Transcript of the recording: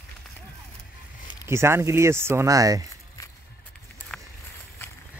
किसान के लिए सोना है।